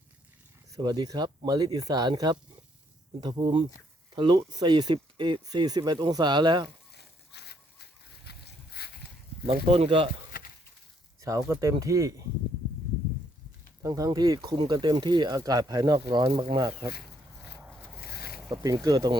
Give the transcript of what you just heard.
สวัสดีครับมาลิตอีสานครับ อุณหภูมิทะลุ40 41 องศาแล้ว บางต้นก็ เฉาก็เต็มที่ ทั้งๆที่คุมกันเต็มที่อากาศภายนอกร้อนมาก ๆ ครับ สปริงเกอร์ต้อง